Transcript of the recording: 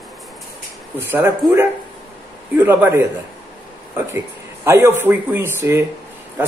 O Saracura e o Labareda. Ok. Aí eu fui conhecer a